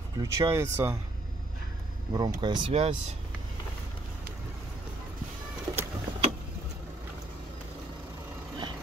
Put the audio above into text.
Включается громкая связь.